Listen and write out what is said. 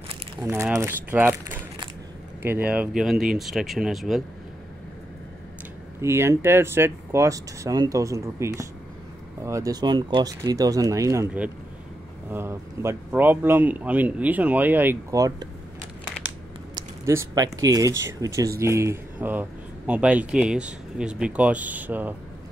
And I have a strap. Okay, they have given the instruction as well. The entire set cost 7,000 rupees. This one cost 3,900. But problem, I mean, reason why I got this package, which is the mobile case, is because